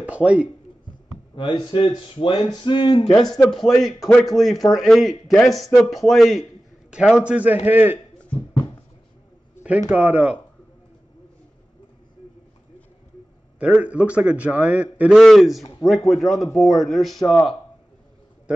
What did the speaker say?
Plate. Nice hit, Swenson. Guess the plate quickly for 8. Guess the plate. Counts as a hit. Pink auto. There, it looks like a giant. It is. Rickwood, you're on the board. There's Shaw.